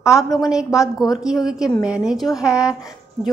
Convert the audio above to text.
आप लोगों ने एक बात गौर की होगी कि मैंने जो है जो।